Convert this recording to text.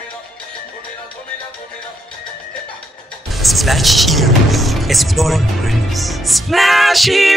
Splash Heroes, exploring greatness. Splash.